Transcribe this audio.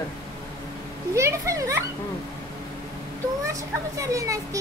Lead finger? तू अशी का विचारली नाहीस?